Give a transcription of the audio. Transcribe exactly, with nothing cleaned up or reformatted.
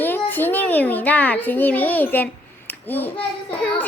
지님입니다. 지님이 이제 이 콩지.